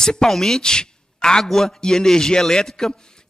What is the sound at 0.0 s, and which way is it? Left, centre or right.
A woman's voice, centre.